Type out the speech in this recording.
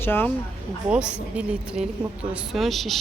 Cam Boss 1 litrelik mutlusyon şişe.